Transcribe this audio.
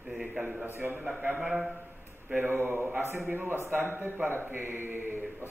De calibración de la cámara, pero ha servido bastante para que, o